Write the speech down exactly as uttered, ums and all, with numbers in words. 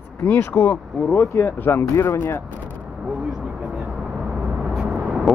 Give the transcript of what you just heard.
Книжку «Уроки жонглирования булыжниками».